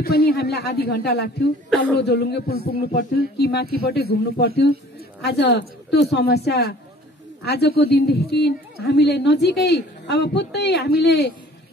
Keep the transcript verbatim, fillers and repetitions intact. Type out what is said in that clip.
पनि हामीलाई आधी घन्टा लाग्थ्यो, तल्लो झोलुङ्गे पुल पुग्नु पर्थ्यो कि माथिबाटै घुम्नु पर्थ्यो। आज त्यो समस्या आजको दिनदेखि हामीले नजिकै अब फुत्तै हामीले।